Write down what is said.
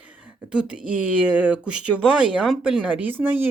Тут і кущова, і ампельна, різна є.